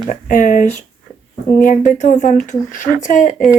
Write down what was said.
Jakby to wam tu wrzucę.